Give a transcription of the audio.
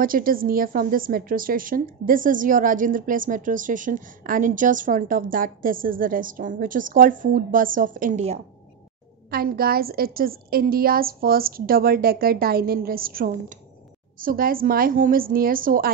Much it is near from this metro station. This is your Rajendra Place metro station, and in just front of that, this is the restaurant which is called Foodbus of India. And guys, it is India's first double-decker dine-in restaurant. So guys, my home is near, so I